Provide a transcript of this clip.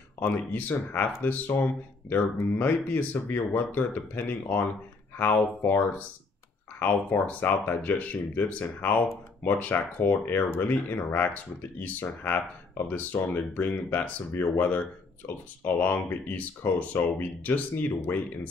On the eastern half of this storm, there might be a severe weather threat depending on how far south that jet stream dips and how much that cold air really interacts with the eastern half of the storm to bring that severe weather along the east coast. So we just need to wait and